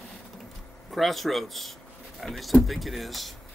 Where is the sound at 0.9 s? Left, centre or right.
Centre.